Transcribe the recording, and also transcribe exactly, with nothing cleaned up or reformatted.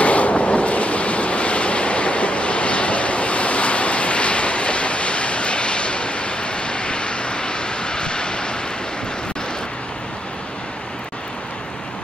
(no speech)